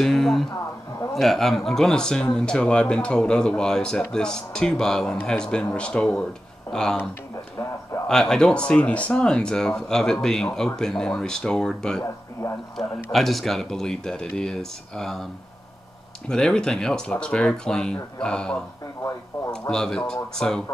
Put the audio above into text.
Yeah, I'm going to assume until I've been told otherwise that this tube island has been restored. I don't see any signs of it being open and restored, but I just got to believe that it is. But everything else looks very clean. Love it. So.